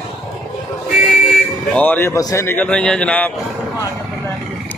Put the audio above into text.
और ये बसें निकल रही हैं जनाब।